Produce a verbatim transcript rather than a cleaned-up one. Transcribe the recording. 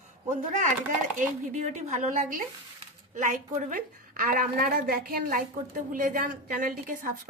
বন্ধুরা, আজকের এই ভিডিওটি ভালো লাগলে লাইক করবেন, আর আপনারা দেখেন লাইক করতে ভুলে যান, চ্যানেলটিকে সাবস্ক্রাইব।